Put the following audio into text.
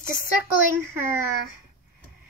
Just circling her.